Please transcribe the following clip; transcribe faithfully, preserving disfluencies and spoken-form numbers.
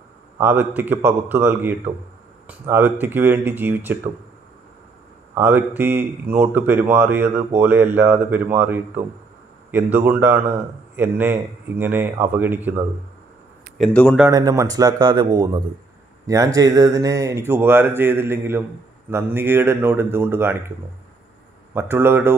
ആ വ്യക്തിക്ക് പകുത്തു നൽകിയിട്ടും ആ വ്യക്തിക്ക് വേണ്ടി ജീവിച്ചിട്ടും ആ വ്യക്തി ഇങ്ങോട്ട് പെരുമാറിയത് പോലെയല്ലാതെ പെരുമാറിയിട്ടും എന്തുകൊണ്ടാണ് എന്നെ ഇങ്ങനെ അവഗണിക്കുന്നത്? എന്തുകൊണ്ടാണ് എന്നെ മനസ്സിലാക്കാതെ പോകുന്നത്? ഞാൻ ചെയ്തതിന് എനിക്ക് ഉപകാരം ചെയ്തില്ലെങ്കിലും നന്ദികേട് എന്നോട് എന്തുകൊണ്ട് കാണിക്കുന്നു? മറ്റുള്ളവരുടെ.